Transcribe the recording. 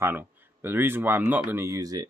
panel. But the reason why I'm not going to use it